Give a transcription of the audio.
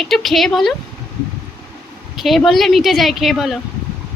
একটু খেয়ে বলো, খেয়ে বললে মিটে যায়, খেয়ে বলো।